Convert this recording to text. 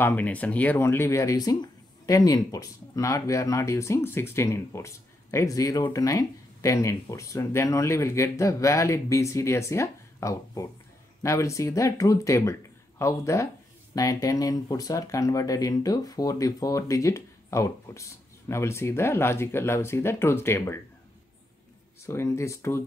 Combination. Here only we are using 10 inputs, not we are not using 16 inputs, right? 0 to 9, 10 inputs. And then only we'll get the valid BCD as a output. Now we'll see the truth table, how the 9, 10 inputs are converted into 4 digit outputs. Now we'll see the logical, now we'll see the truth table. So in this truth